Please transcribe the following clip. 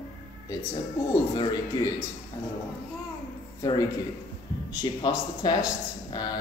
It's a ball. Very good. Another one. Very good. She passed the test.